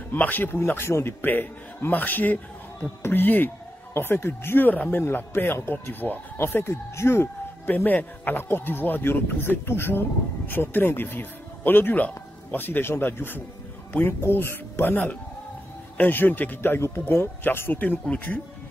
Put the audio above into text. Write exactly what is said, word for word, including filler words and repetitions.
Marcher pour une action de paix. Marcher pour prier, afin que Dieu ramène la paix en Côte d'Ivoire. Afin que Dieu permet à la Côte d'Ivoire de retrouver toujours son train de vivre. Aujourd'hui là, voici les gens d'Adioufou. Pour une cause banale. Un jeune qui a quitté à Yopougon, qui a sauté une clôture.